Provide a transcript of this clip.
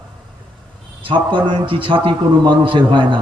56 ইঞ্চি ছাতি কোনো মানুষের হয় না।